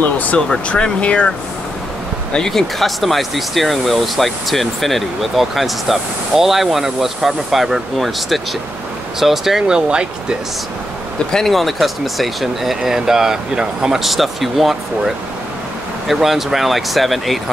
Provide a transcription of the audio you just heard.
Little silver trim here. Now you can customize these steering wheels like to infinity with all kinds of stuff. All I wanted was carbon fiber and orange stitching. So a steering wheel like this, depending on the customization and you know, how much stuff you want for it, it runs around like $700-800.